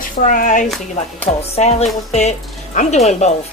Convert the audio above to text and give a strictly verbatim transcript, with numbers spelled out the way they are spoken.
Fries? Do you like a cold salad with it? I'm doing both.